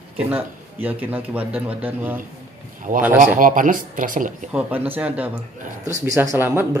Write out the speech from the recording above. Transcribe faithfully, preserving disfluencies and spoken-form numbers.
Kena ya kena ke badan-badan, Bang. Panas Hawa, hawa, ya? Hawa panas terasa nggak? Hawa panasnya ada, Bang. Terus bisa selamat.